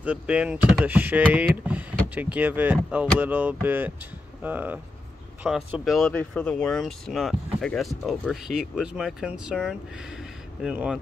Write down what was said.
The bin to the shade to give it a little bit possibility for the worms to not, I guess, overheat was my concern. I didn't want